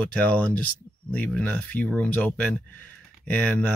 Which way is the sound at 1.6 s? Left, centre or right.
Left.